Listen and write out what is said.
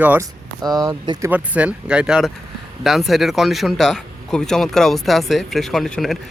দেখতে পাচ্ছেন গাড়িটার ডান সাইডের কন্ডিশনটা খুবই চমৎকার অবস্থায় আছে, ফ্রেশ কন্ডিশনের।